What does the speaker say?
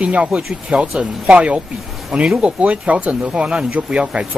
定要会去调整化油比哦。你如果不会调整的话，那你就不要改装。